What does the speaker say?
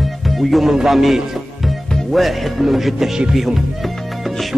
ويوم انضميت واحد ما وجدته شي فيهم.